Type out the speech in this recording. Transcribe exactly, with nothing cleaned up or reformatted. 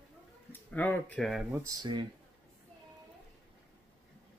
Okay, let's see.